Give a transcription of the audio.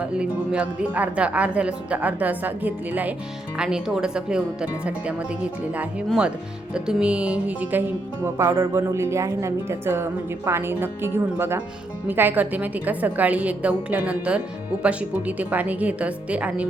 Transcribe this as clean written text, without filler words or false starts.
लिंबू मी अगदी अर्ध्याला सुद्धा अर्धा असा घेतलेला आहे आणि थोडंसं फ्लेवर उतरण्यासाठी त्यामध्ये घेतलेला आहे मध. तर तुम्ही ही जी काही पावडर बनवलेली आहे ना मी, त्याचं म्हणजे पाणी नक्की घेऊन बघा. मी काय करते माहिती का, सकाळी एकदा उठल्यानंतर उपाशीपोटी ते पाणी घेत असते आणि.